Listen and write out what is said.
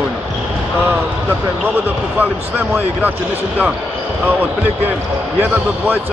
Dakle, mogu da pohvalim sve moje igrače, mislim da otprilike jedan do dvojica.